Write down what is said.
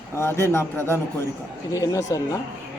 అదే నా ప్రధాన కోరిక. ఇది ఎన్నోసార్లు?